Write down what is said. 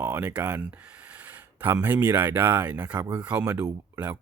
ในการ ทำให้มีรายได้นะครับ ก็คือเข้ามาดูแล้ว